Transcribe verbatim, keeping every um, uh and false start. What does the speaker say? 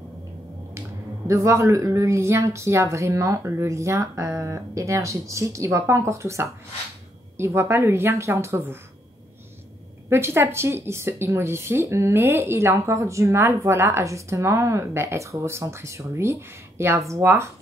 De voir le, le lien qu'il y a vraiment, le lien euh, énergétique. Il voit pas encore tout ça. Il voit pas le lien qu'il y a entre vous. Petit à petit, il se, il modifie, mais il a encore du mal, voilà, à justement ben, être recentré sur lui et à voir.